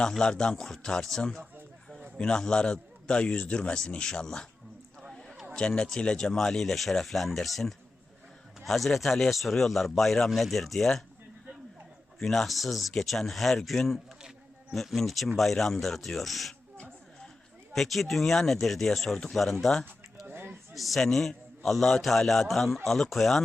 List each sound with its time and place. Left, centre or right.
0.1 s a man's voice: centre
5.5 s a man's voice: centre
12.2 s speech: centre
17.7 s a man's voice: centre
20.2 s a sound: right
20.7 s a man's voice: centre